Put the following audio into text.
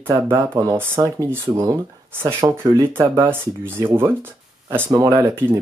État bas pendant 5 millisecondes, sachant que l'état bas c'est du 0 volt. À ce moment-là, la pile n'est